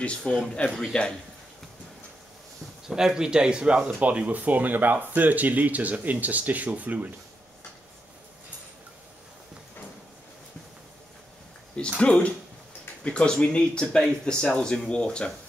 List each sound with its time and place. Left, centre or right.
0.0 s speech: left
0.3 s speech: centre
2.9 s speech: centre; by 7.2 s right
11.7 s speech: left